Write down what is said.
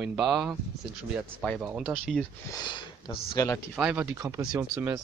Bar, sind schon wieder 2 Bar Unterschied. Das ist relativ einfach, die Kompression zu messen.